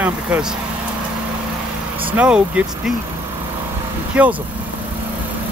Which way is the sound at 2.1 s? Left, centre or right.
Centre.